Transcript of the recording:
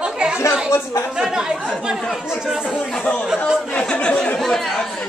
Okay, Jeff, what's happening? No, I just want to What is going on? I don't know what's happening.